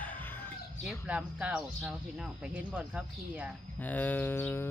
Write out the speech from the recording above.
เก็บลำเก่าเขาพี่น้อง ไปเห็นบ่อนเขาเคลียร์ เอ